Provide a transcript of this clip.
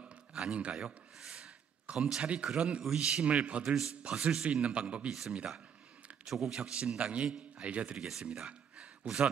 아닌가요? 검찰이 그런 의심을 벗을 수 있는 방법이 있습니다. 조국혁신당이 알려드리겠습니다. 우선